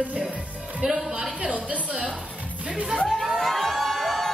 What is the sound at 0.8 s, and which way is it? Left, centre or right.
Speech, centre.